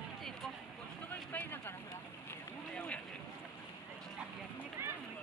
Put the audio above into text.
って行こう。人がいっぱいだからほら。